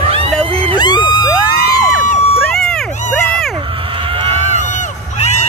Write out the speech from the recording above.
Nawili si... Pre! Pre!